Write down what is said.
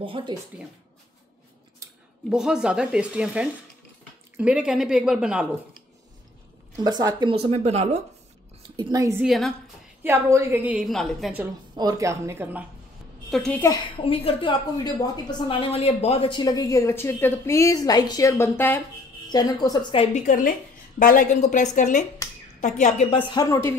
बहुत टेस्टी है, बहुत ज़्यादा टेस्टी है फ्रेंड्स। मेरे कहने पे एक बार बना लो, बरसात के मौसम में बना लो, इतना इजी है ना कि आप रोज़ ही कहेंगे यही बना लेते हैं, चलो और क्या हमने करना। तो ठीक है, उम्मीद करती हूँ आपको वीडियो बहुत ही पसंद आने वाली है, बहुत अच्छी लगेगी। अगर अच्छी लगती है तो please like share बनता है, चैनल को सब्सक्राइब भी कर लें, बेल आइकन को प्रेस कर लें ताकि आपके पास हर नोटिफिकेशन।